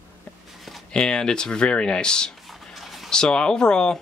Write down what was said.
And it's very nice. So overall,